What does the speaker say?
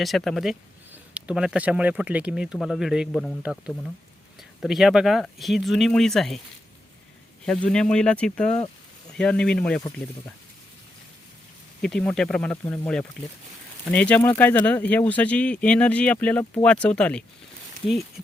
शेतामध्ये तुम्हाला तशा मुळ्या फुटले की मी तुम्हाला व्हिडिओ एक बनवून टाकतो म्हणून. तर ह्या बघा, ही जुनी मुळीच आहे. ह्या जुन्या मुळीलाच इथं ह्या नवीन मुळ्या फुटलेत बघा, किती मोठ्या प्रमाणात मुळ्या फुटलेत. आणि ह्याच्यामुळं काय झालं, ह्या ऊसाची एनर्जी आपल्याला वाचवता आली की.